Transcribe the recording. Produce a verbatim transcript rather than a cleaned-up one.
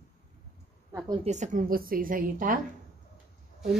Aconteça com vocês aí, tá? Foi